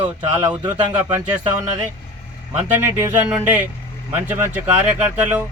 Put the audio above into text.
చాలా ఉధృతంగా పనిచేస్తూ ఉన్నది. మంథని డివిజన్ నుండి మంచి మంచి కార్యకర్తలు,